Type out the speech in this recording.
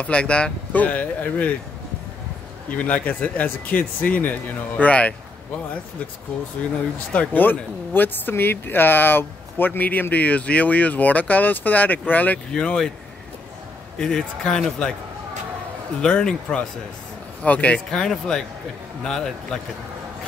Like that. Cool. Yeah, I really, even like as a kid seeing it, you know. Right. Wow, that looks cool. So, you know, you just start doing it. What's the what medium do you use? Do you use watercolors for that? Acrylic? You know, it's kind of like learning process. Okay. It's kind of like not like a